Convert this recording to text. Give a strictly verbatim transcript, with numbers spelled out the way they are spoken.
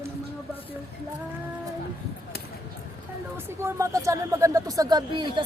Ng mga butterfly. Hello, siguro mga ka-channel, maganda to sa gabi.